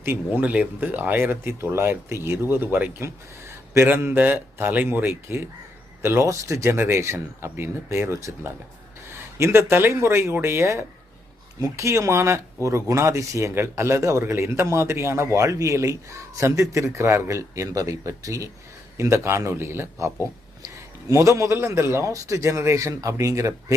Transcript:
3லேருந்து 1920 வரைக்கும் பிறந்த தலைமுறைக்கு the last generation அப்படின்னு பெயர் வச்சுருந்தாங்க. இந்த தலைமுறையுடைய முக்கியமான ஒரு குணாதிசயங்கள் அல்லது அவர்கள் எந்த மாதிரியான வாழ்வியலை சந்தித்திருக்கிறார்கள் என்பதை பற்றி இந்த காணொலியில் பார்ப்போம். முதல்ல இந்த லாஸ்ட் ஜெனரேஷன் அப்படிங்கிற